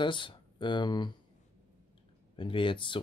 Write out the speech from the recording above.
Wenn wir jetzt